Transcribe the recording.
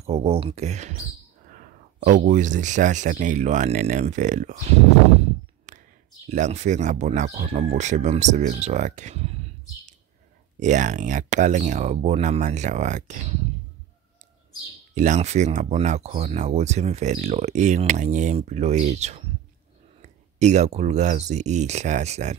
Konke okuyizihlahla ney'lwane nemvelo. La ngifike ngabona khona ubuhle bomsebenzi wakhe. Ya, ngiyaqala ngiyawabona amandla wakhe. Ila ngifike ngabona khona ukuthi imvelo iyingxenye yempilo yethu, ikakhulukazi iy'hlahla.